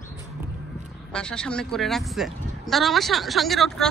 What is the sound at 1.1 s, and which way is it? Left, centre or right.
Speech, centre.